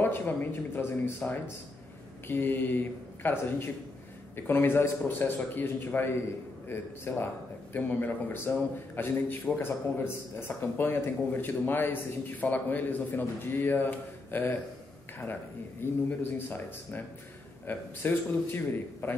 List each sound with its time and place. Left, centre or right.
0.0 s a man's voice: left
15.8 s a man's voice: left